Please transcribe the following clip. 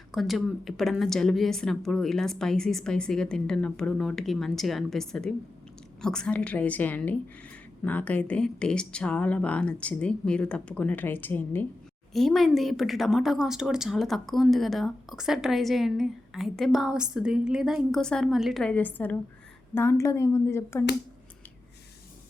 కొంచెం ఎప్పుడన్నా జలుబు చేసినప్పుడు ఇలా స్పైసీ స్పైసీగా తింటున్నప్పుడు నోటికి మంచిగా అనిపిస్తుంది. ఒకసారి ట్రై చేయండి. నాకైతే టేస్ట్ చాలా బాగా నచ్చింది. మీరు తప్పకుండా ట్రై చేయండి. ఏమైంది, ఇప్పుడు టమాటా కాస్ట్ కూడా చాలా తక్కువ ఉంది కదా, ఒకసారి ట్రై చేయండి. అయితే బాగా వస్తుంది, లేదా ఇంకోసారి మళ్ళీ ట్రై చేస్తారు. దాంట్లో ఏముంది చెప్పండి.